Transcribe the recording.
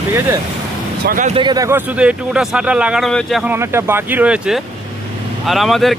ঠিক আছে, সকাল থেকে দেখো শুধু এইটুকুটা শাটার লাগানো হয়েছে, এখন অনেকটা বাকি রয়েছে। আর আমাদের